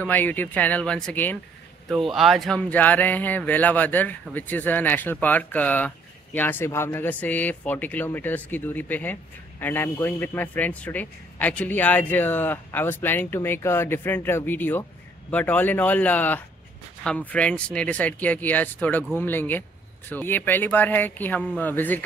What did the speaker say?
To my YouTube channel once again. तो आज हम जा रहे हैं Velavadar, which is a national park. यहाँ से भावनगर से 40 किलोमीटर्स की दूरी पे है and I am going with my friends today. Actually आज I was planning to make a different video, but all in all हम फ्रेंड्स ने डिसाइड किया कि आज थोड़ा घूम लेंगे। सो ये पहली बार है कि हम विज़िट।